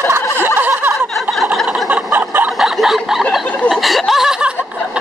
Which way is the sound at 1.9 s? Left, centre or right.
Right.